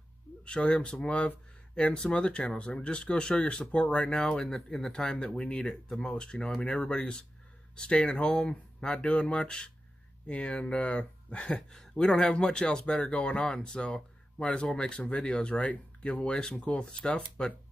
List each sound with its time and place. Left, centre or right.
0.5 s speech: left; by 5.0 s centre
5.0 s speech: centre
5.7 s speech: centre